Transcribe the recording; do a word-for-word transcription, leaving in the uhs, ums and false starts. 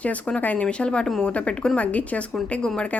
చేసుకుని ఒక ఐదు నిమిషాల పాటు మూత పెట్టుకుని మగ్గిచ్చేసుకుంటే గుమ్మడికాయ.